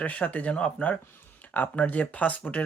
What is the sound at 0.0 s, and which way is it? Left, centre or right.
Speech, left.